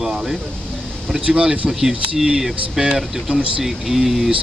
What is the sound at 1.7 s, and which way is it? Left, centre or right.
Speech, centre.